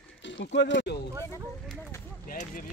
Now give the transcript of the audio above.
بکن.